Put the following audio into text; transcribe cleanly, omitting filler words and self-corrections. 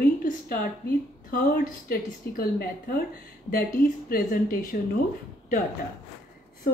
Going to start with third statistical method, that is presentation of data. So